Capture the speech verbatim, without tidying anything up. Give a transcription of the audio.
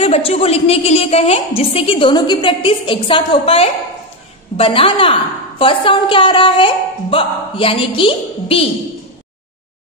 बच्चों को लिखने के लिए कहें जिससे कि दोनों की प्रैक्टिस एक साथ हो पाए। बनाना, फर्स्ट साउंड क्या आ रहा है? ब, यानी कि बी।